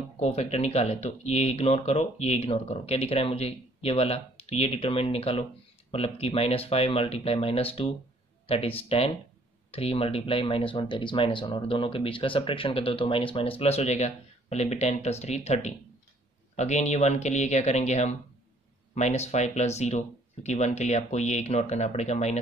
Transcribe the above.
Cofactor निकाले तो ये इग्नोर करो, ये इग्नोर करो, क्या दिख रहा है मुझे ये वाला, तो ये डिटरमिनेंट निकालो, मतलब कि -5 multiply -2 that is 10, 3 multiply -1 that is -1, और दोनों के बीच का सब्ट्रैक्शन कर दो तो minus minus plus हो जाएगा, मतलब 10 प्लस 3 13। अगेन ये 1 के लिए क्या करेंगे हम, -5 प्लस 0, क्योंकि 1 के लिए आपको ये इग्नोर करना पड़ेगा, माइनस।